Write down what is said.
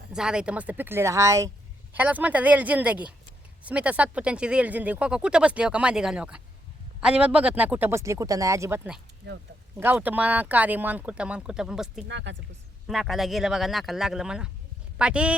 झाड इथं मस्त पिकलेलं हाय. ह्यालाच म्हणतात रेल जिंदगी. स्मिता सातपुत्यांची रेल जिंदगी. हो का, कुठं बसली हो का मांदी घालून? हो का, अजिबात बघत नाही कुठं बसली कुठं नाही, अजिबात नाही. गावत म्हणा, कारे मन, कुठं मन, कुठं पण बसती. नाकाचं पुस. नाकाला गेलं बघा, नाकाला लागलं म्हणा पाठी.